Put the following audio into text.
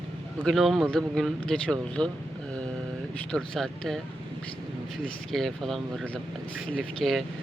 Bugün olmadı. Bugün geç oldu. 3-4 saatte işte Silifke'ye falan varırdım. Silifke'ye.